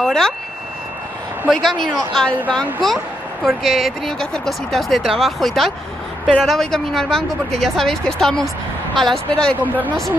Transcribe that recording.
Ahora voy camino al banco porque he tenido que hacer cositas de trabajo y tal, pero ahora voy camino al banco porque ya sabéis que estamos a la espera de comprarnos un